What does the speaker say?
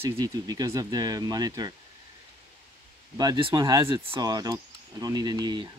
6D2 because of the monitor. But this one has it, so I don't need any.